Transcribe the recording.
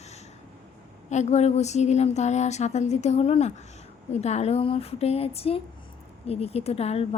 একবারে বসিয়ে দিলাম, তাহলে আর সাঁতাল দিতে হলো না। ওই ডালও আমার ফুটে গেছে। এদিকে তো ডাল।